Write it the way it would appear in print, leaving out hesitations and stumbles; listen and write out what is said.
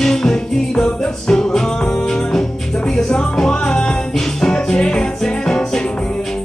In the heat of the sun, to be a someone, you see a chance and you take it.